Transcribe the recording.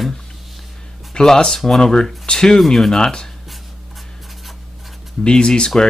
Plus 1 over 2 mu naught bz squared.